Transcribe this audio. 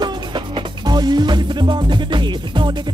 Are you ready for the bomb diggity? No diggity.